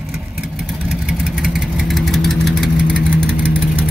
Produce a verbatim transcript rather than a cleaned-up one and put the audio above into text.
(no speech)